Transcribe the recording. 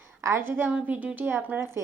আর যদি আমার ভিডিওটি আপনারা